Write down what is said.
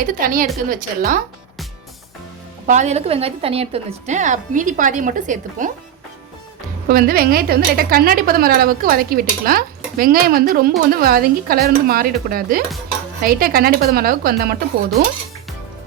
இது தனியாக எடுத்து வந்து வச்சிடலாம். பாதி அளவுக்கு வெங்காயத்தை தனியாக எடுத்து வந்து வச்சுட்டேன். மீதி பாதியை மட்டும் சேர்த்துப்போம். இப்போ வந்து வெங்காயத்தை வந்து லைட்டாக கண்ணாடி பதம் வர அளவுக்கு வதக்கி விட்டுக்கலாம். வெங்காயம் வந்து ரொம்ப வந்து வதங்கி கலர் வந்து மாறிடக்கூடாது. லைட்டாக கண்ணாடி பதம் அளவுக்கு வந்தால் மட்டும் போதும்.